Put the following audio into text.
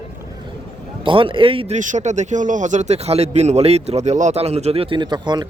তখন এই দৃশ্যটা দেখে হলো হযরতে খালিদ বিন ওয়ালিদ রাদিয়াল্লাহু তাআলা আনহু, যদিও তিনি তখন